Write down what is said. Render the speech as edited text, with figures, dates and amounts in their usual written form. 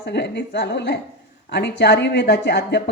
सगळ्यांनी चालवलाय आणि चारही वेदाचे अध्यापक.